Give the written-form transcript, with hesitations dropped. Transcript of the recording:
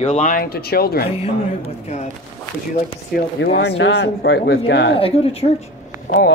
You're lying to children. I am right with God. Would you like to see all the You are not right with God. I go to church. Oh,